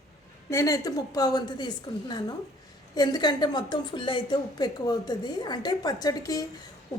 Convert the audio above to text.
నేనైతే ముప్పావు వంతు తీసుకుంటున్నాను, ఎందుకంటే మొత్తం ఫుల్ అయితే ఉప్పు ఎక్కువ అవుతుంది. అంటే పచ్చడికి.